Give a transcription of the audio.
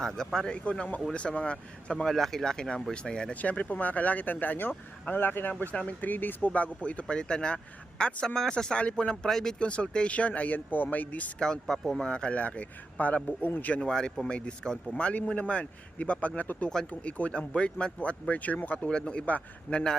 Maaga para ikaw nang mauna sa mga lucky lucky numbers na yan. At syempre po mga kalaki, tandaan nyo, ang lucky numbers namin 3 days po bago po ito palitan na. At sa mga sasali po ng private consultation, ayan po, may discount pa po mga kalaki. Para buong January po may discount po. Mali mo naman, di ba pag natutukan kong i-code ang birth month mo at birth year mo katulad ng iba, nanalo.